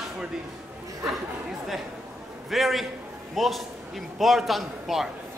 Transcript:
For this is the very most important part.